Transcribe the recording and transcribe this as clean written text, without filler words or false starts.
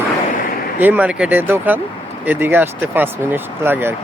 এই মার্কেটে দোকান, এদিকে আসতে 5 মিনিট লাগে আর কি।